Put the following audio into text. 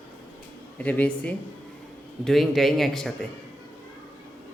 এটা বেশি doing dyeing একসাথে।